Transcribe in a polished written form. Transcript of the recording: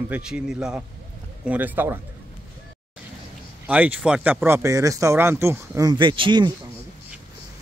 Vecini la un restaurant. Aici, foarte aproape, e restaurantul în vecini.